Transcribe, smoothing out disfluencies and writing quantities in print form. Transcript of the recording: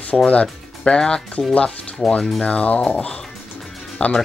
For that back left one now. I'm going to